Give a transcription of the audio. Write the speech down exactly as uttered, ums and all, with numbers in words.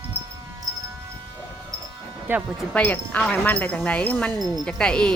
เจ้าบ่สิไปอยากเอาให้มันได้จังไดมันอยากได้เอง